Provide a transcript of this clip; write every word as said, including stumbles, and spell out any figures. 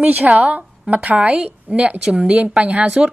Michelle Mathai អ្នកជំនាញបញ្ហាសួត។